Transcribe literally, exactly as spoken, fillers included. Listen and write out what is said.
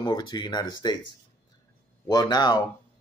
Over to the United States. Well, now.